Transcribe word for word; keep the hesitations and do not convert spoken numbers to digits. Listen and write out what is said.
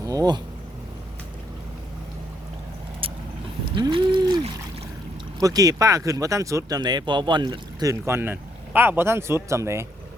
โอ้ อืม เมื่อกี้ป้าขึ้นบ่ทันสุดจำไหนพอบ่อนถื่นก่อนนั่นป้าบ่ทันสุดจำไหน